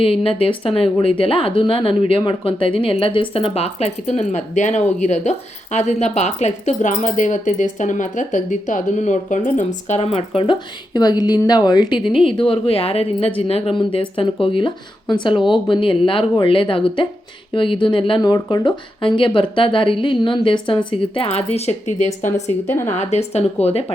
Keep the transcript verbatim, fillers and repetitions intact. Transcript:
ಇನ್ನು ದೇವಸ್ಥಾನಗಳಿದೆಯಲ್ಲ, ಅದನ್ನು ನಾನು ವಿಡಿಯೋ ಮಾಡ್ಕೊತಾ ಇದ್ದೀನಿ. ಎಲ್ಲ ದೇವಸ್ಥಾನ ಬಾಗ್ಲಾಕಿತ್ತು, ನಾನು ಮಧ್ಯಾಹ್ನ ಹೋಗಿರೋದು, ಆದ್ದರಿಂದ ಬಾಗ್ಲಾಕಿತ್ತು. ಗ್ರಾಮ ದೇವತೆ ದೇವಸ್ಥಾನ ಮಾತ್ರ ತೆಗ್ದಿತ್ತು. ಅದನ್ನು ನೋಡಿಕೊಂಡು ನಮಸ್ಕಾರ ಮಾಡಿಕೊಂಡು ಇವಾಗ ಇಲ್ಲಿಂದ ಹೊರಟಿದ್ದೀನಿ. ಇದುವರೆಗೂ ಯಾರ್ಯಾರು ಇನ್ನೂ ಜಿನ್ನಾಗ್ರಮ್ಮನ ದೇವಸ್ಥಾನಕ್ಕೆ ಹೋಗಿಲ್ಲ, ಒಂದ್ಸಲ ಹೋಗಿ ಬನ್ನಿ, ಎಲ್ಲರಿಗೂ ಒಳ್ಳೇದಾಗುತ್ತೆ. ಇವಾಗ ಇದನ್ನೆಲ್ಲ ನೋಡಿಕೊಂಡು ಹಂಗೆ ಬರ್ತಾ ದಾರಿಲಿ ಇನ್ನೊಂದು ದೇವಸ್ಥಾನ ಸಿಗುತ್ತೆ, ಆದಿಶಕ್ತಿ ದೇವಸ್ಥಾನ ಸಿಗುತ್ತೆ. ನಾನು ಆ ದೇವಸ್ಥಾನಕ್ಕೆ ಹೋದೆ.